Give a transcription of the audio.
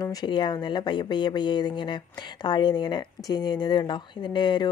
ശരിയാവുന്നില്ല. പയ്യെ പയ്യെ പയ്യെ ഇതിങ്ങനെ താഴെ നിന്നിങ്ങനെ ചീഞ്ഞ് ചീഞ്ഞത് കണ്ടോ, ഇതിന്റെ ഒരു.